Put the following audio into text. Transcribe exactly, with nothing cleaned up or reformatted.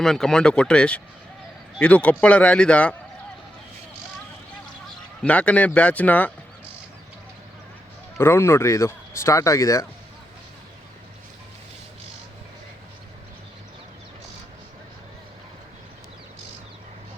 Commando Kotresh. ಇದು ಕೊಪ್ಪಳ ರ್ಯಾಲಿದ ನಾಲ್ಕನೇ ಬ್ಯಾಚ್ನ round ನೋಡ್ರಿ, ಇದು ಸ್ಟಾರ್ಟ್ ಆಗಿದೆ.